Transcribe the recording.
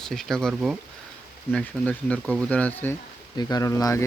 চেষ্টা করব। অনেক সুন্দর সুন্দর কবুতর আছে, যে কারো লাগে।